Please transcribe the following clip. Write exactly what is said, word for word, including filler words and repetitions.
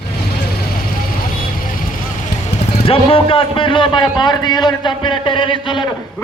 జమ్మూ కాశ్మీర్ లో మన భారతీయులను చంపిన టెర్రరిస్టులను.